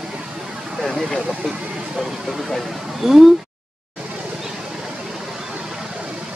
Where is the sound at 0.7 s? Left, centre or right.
Centre.